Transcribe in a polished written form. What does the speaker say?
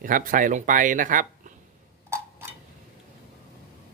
นี่ครับใส่ลงไปนะครับ